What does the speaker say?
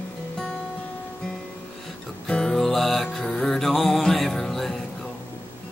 A girl like her don't ever let go.